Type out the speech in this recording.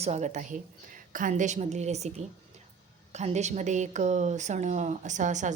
स्वागत आहे. खानदेशमधली रेसिपी. खानदेशमध्ये एक सण असा साजरा.